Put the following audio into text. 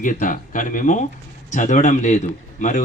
గీత, కానీ మేము చదవడం లేదు. మరి.